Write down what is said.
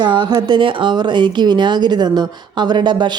ദാഹത്തിന് അവർ എനിക്ക് വിനാഗിരി തന്നു. അവരുടെ.